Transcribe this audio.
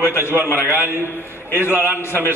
Poeta Joan Maragall és la dansa més